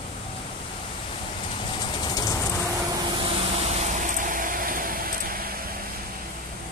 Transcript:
(no speech)